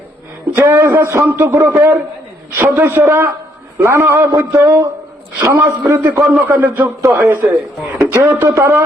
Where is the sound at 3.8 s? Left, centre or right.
Right.